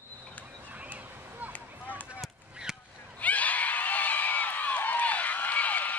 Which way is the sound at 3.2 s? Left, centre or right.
Left.